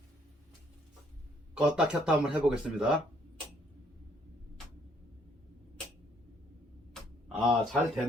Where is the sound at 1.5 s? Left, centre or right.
Centre.